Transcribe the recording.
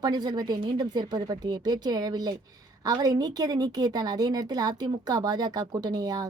பன்னீர்செல்வத்தை மீண்டும் சேர்ப்பது பற்றிய பேச்சே எழவில்லை. அவரை நீக்கியது நீக்கியதுதான். அதே நேரத்தில் அதிமுக பாஜக கூட்டணியாக.